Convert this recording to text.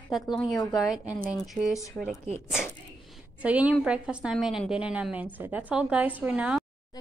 Tatlong yogurt and then juice for the kids. So, yun yung breakfast namin and dinner namin. So, that's all guys for now.